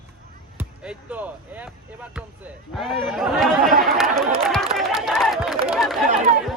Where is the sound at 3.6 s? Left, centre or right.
Right.